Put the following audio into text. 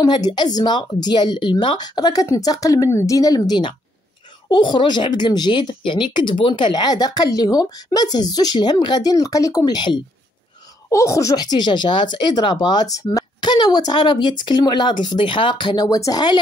هاد الأزمة ديال الماء راه كتنتقل من مدينة لمدينة. وخرج عبد المجيد يعني كذبون كالعادة، قال لهم ما تهزوش الهم غادي نلقى لكم الحل. وخرجوا احتجاجات، اضرابات، قنوات عربية تكلموا على هذه الفضيحة، قنوات.